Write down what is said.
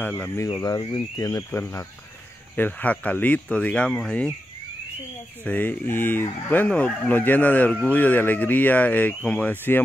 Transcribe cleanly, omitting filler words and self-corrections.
El amigo Darwin tiene pues el jacalito, digamos, ahí. Sí, y bueno, nos llena de orgullo, de alegría, como decíamos.